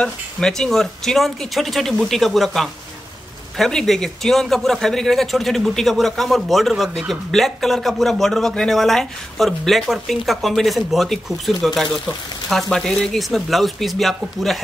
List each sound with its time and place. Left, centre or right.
0.0 s a man's voice: centre